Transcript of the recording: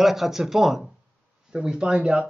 Hatzafon that we find out